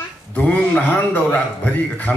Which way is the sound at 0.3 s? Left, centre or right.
Centre.